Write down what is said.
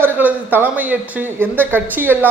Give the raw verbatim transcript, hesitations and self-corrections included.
அவர்களது தலைமையேற்று எந்த கட்சி.